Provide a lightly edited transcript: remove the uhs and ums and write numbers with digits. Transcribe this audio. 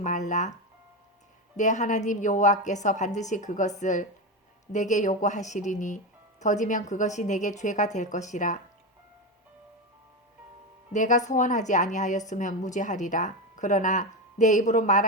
말라. 내 하나님 여호와께서 반드시 그것을 내게 요구하시리니 더디면 그것이 내게 죄가 될 것이라. 내가 소원하지 아니하였으면 무죄하리라. 그러나 내 입으로 말한